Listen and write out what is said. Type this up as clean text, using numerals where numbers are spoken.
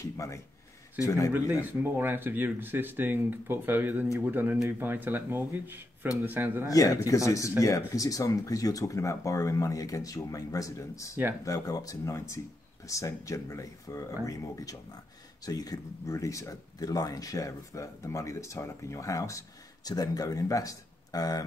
Cheap money. So you can release more out of your existing portfolio than you would on a new buy-to-let mortgage, from the sounds of that. Yeah, because you're talking about borrowing money against your main residence. Yeah. They'll go up to 90% generally for a remortgage on that. So you could release the lion's share of the money that's tied up in your house to then go and invest.